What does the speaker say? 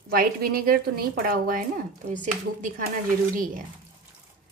White vinegar तो नहीं पड़ा हुआ है ना, तो इसे धूप दिखाना ज़रूरी है।